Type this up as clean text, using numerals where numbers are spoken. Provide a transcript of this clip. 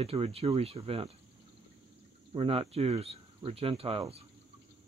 To a Jewish event. We're not Jews, we're Gentiles.